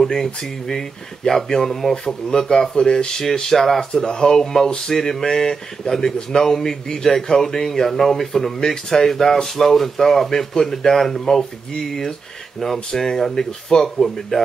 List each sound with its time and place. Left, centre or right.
0.1 s speech: centre
2.2 s speech: left
3.9 s speech: left